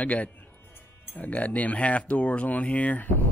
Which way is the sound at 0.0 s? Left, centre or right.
Left.